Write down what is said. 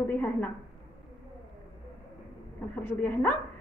بها هنا، كنخرجوا بها هنا.